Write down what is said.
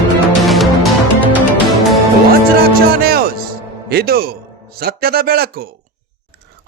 Vajraksha news, ಇದು ಸತ್ಯದ ಬೆಳಕು.